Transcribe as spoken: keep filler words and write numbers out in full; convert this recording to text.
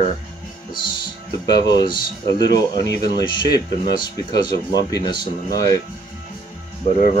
This, the bevel is a little unevenly shaped, and that's because of lumpiness in the knife. But over